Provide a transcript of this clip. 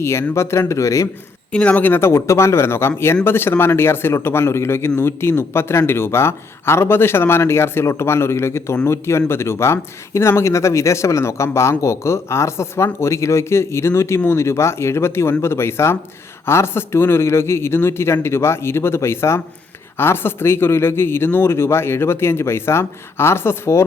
82 രൂപ വരെയും. ഇനി നമുക്ക് ഇന്നത്തെ ഒട്ടുപാലിന്റെ വില നോക്കാം. 80% DRCയിൽ ഒട്ടുപാലിന് ഒരു കിലോയ്ക്ക് 132 രൂപ. 60% DRCയിൽ ഒട്ടുപാലിന് ഒരു കിലോയ്ക്ക് 99 രൂപ. ഇനി നമുക്ക് ഇന്നത്തെ വിദേശ വില നോക്കാം. ബാങ്കോക്ക് RSS 1 ഒരു കിലോയ്ക്ക് 203 രൂപ 79 പൈസ. RSS 2-ന് ഒരു കിലോയ്ക്ക് 202 രൂപ 20 പൈസ. RSS 3-ക്ക് ഒരു കിലോയ്ക്ക് 200 രൂപ 75 പൈസ. RSS 4.